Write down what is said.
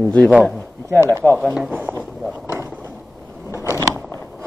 你自己放。你现在来报半天。